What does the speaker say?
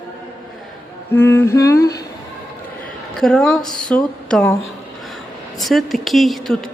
Угу. Красота. Це такий тут.